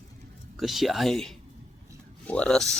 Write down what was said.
कशी आहे वरस.